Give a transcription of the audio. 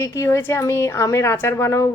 কি হয়েছে, আমি আমের আচার বানাবো।